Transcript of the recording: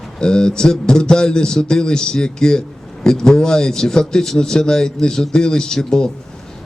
Це брутальне судилище, яке відбувається. Фактично, це навіть не судилище, бо